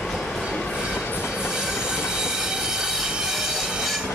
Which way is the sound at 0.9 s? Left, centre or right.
Left.